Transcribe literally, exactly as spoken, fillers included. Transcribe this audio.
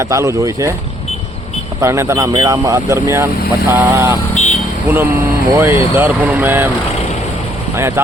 ચાલુ જ હોય છે તરણેતરના મેળામાં દરમિયાન. પાછા પૂનમ હોય, દર પૂનમે અહીંયા.